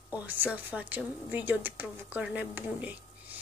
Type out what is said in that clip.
O să facem video de provocări nebune.